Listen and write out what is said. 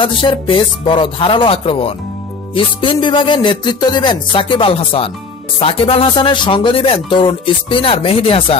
বাংলাদেশের পেস বড় ধারালো আক্রমণ। স্পিন বিভাগে নেতৃত্ব দিবেন সাকিব আল হাসান। সাকিব আল হাসানের সঙ্গ দিবেন তরুণ স্পিনার মেহেদী হাসান।